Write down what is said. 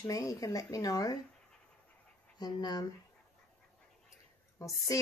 Me, you can let me know. And I'll see.